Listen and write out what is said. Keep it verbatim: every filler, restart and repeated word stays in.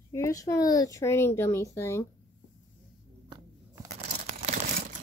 Here's from the training dummy thing.